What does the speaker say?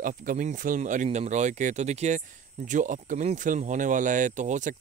Upcoming film Arindam Roy के। तो देखिए जो अपकमिंग फिल्म होने वाला है तो हो सकता।